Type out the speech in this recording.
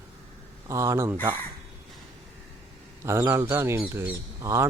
ஆனந்தா. அதனால்தான் இன்று.